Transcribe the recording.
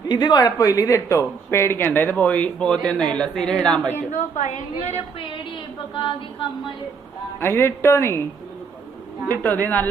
ഇത് കുഴപ്പമില്ല, ഇത് ഇട്ടോ, പേടിക്കണ്ട, ഇത് പോകത്തൊന്നുമില്ല, സ്ഥിരം ഇടാൻ പറ്റും. എന്തോ ഭയങ്കര പേടിയാ ഇപ്പൊ കാതി കമ്മല്. ഇതിട്ടോ നീ, ഇതിട്ടോ, ഇത് നല്ല.